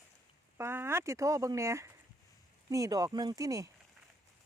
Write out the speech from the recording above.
ป๊าดติโท เบิ่งแหน่ นี่ดอกหนึ่งตินี่